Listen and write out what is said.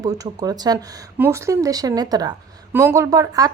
বৈঠক করেছেন মুসলিম দেশের নেতারা। মঙ্গলবার 8